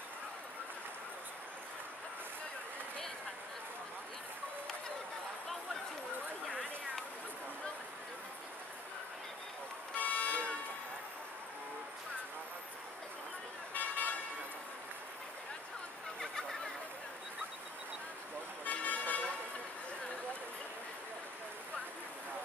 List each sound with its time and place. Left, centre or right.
9.9 s vehicle: left
13.7 s vehicle: left
16.2 s fowl: centre
18.7 s vehicle: left